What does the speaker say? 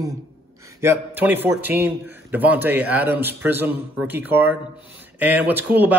Yep, 2014 Davante Adams Prizm rookie card. And what's cool about